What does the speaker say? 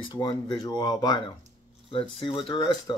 One visual albino. Let's see what the rest